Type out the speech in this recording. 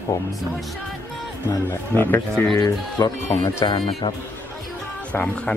ผม นั่นแหละ นี่ก็คือรถของอาจารย์นะครับ 3 คัน